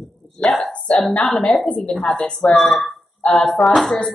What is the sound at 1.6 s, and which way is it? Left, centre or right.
Speech, left.